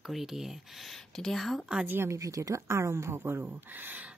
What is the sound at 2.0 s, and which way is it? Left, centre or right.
Speech, right.